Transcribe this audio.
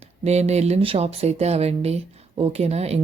నేను వెళ్ళిన షాప్స్ అయితే అవండి. ఓకేనా?